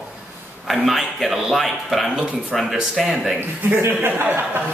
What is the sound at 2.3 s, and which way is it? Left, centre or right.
Speech, centre.